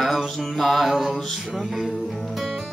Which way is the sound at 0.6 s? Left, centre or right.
Centre.